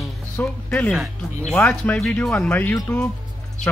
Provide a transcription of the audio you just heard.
So tell him to watch my video on my YouTube.